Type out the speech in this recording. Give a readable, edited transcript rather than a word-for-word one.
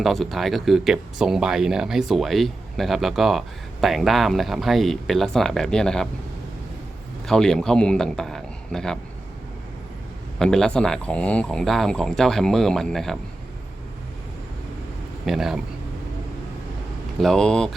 ตอนสุดท้ายก็คือเก็บทรงใบนะครับให้สวยนะครับ แล้วก็แต่งด้ามนะครับให้เป็นลักษณะแบบนี้นะครับ เข้าเหลี่ยมเข้ามุมต่างๆนะครับ มันเป็นลักษณะของด้ามของเจ้า hammer มันนะครับ เนี่ยนะครับ แล้ว